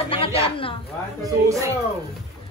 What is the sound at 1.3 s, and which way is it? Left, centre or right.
Speech, centre.